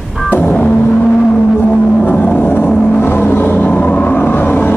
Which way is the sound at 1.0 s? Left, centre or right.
Left.